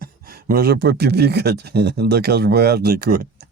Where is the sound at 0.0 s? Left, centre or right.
Right.